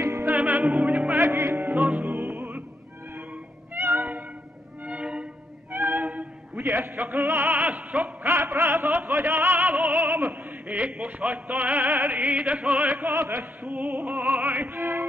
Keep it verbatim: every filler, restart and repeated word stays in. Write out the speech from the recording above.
Szemem úgy megittasul. Ugye ez csak láz, csak káprázat vagy álom, épp most hagyta el édes ajkad egy sóhaj.